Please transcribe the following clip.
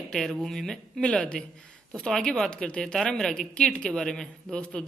Hectare भूमि में मिला दें। दोस्तों आगे बात करते हैं तारामीरा के कीट के बारे में। दोस्तों।